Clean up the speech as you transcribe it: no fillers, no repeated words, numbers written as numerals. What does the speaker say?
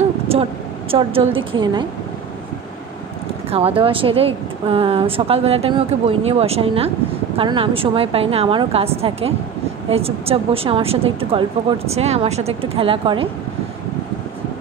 চট চট জলদি খেয়ে নেয়। খাওয়া দাওয়া সেরে সকালবেলাটা আমি ওকে বই নিয়ে বসাই না, কারণ আমি সময় পাই না, আমারও কাজ থাকে। এই চুপচাপ বসে আমার সাথে একটু গল্প করছে, আমার সাথে একটু খেলা করে।